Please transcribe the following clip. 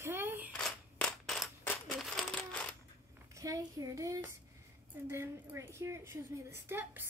Okay, here it is. And then right here it shows me the steps.